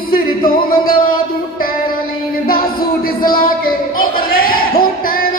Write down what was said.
سر توں منگوا دوں ٹیرالین دا سوٹ سلا کے۔ اوہ بلے۔ ہو۔